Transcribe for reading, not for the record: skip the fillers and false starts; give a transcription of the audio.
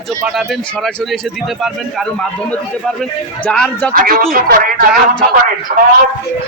পাঠাবেন, সরাসরি এসে দিতে পারবেন, কারো মাধ্যমে দিতে পারবেন, যার যতটুকু যার সব।